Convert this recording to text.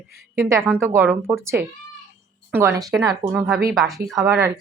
কিন্তু এখন তো গরম পড়ছে, গণেশকে না আর কোনোভাবেই বাসি খাবার আর।